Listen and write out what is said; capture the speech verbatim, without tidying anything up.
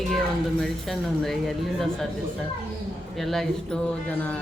ಹೀಗೆ ಒಂದು ಮೆಡಿಷನ್ ಅಂದರೆ ಎಲ್ಲಿಂದ ಸಾಧ್ಯ ಸರ್? ಎಲ್ಲ ಎಷ್ಟೋ ಜನ.